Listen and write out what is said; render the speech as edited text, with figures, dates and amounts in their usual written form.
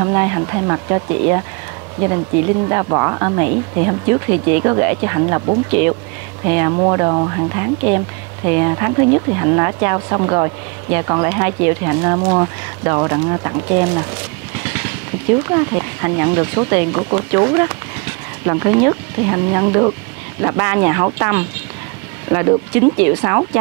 Hôm nay Hạnh thay mặt cho chị, gia đình chị Linda Võ ở Mỹ, thì hôm trước thì chị có gửi cho Hạnh là 4 triệu thì mua đồ hàng tháng cho em. Thì tháng thứ nhất thì Hạnh đã trao xong rồi, và còn lại 2 triệu thì Hạnh mua đồ tặng cho em nè. Thì trước thì Hạnh nhận được số tiền của cô chú đó. Lần thứ nhất thì Hạnh nhận được là ba nhà hảo tâm là được 9,6 triệu.